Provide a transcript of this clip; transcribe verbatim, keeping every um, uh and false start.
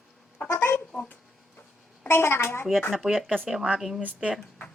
Papatayin ko. Patayin ko na kayo. Puyat na puyat kasi ang aking mister.